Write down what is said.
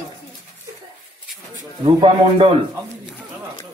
Rupa Mondal.